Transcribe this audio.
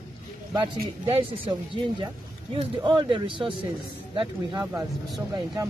But the Diocese of Jinja used all the resources that we have as Busoga in terms